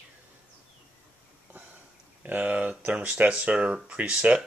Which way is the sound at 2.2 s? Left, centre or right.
Right.